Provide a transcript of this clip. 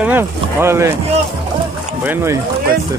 Órale. Bueno, y pues.